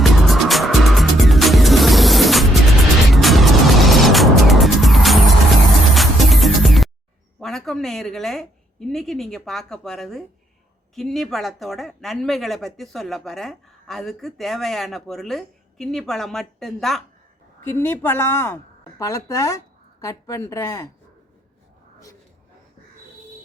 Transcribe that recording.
வணக்கம் நேயர்களே, இன்றைக்கி நீங்கள் பார்க்க போகிறது கிண்ணி பழத்தோட நன்மைகளை பற்றி சொல்ல போகிறேன். அதுக்கு தேவையான பொருள் கிண்ணி பழம் மட்டும்தான். கிண்ணி பழத்தை கட் பண்ணுறேன்.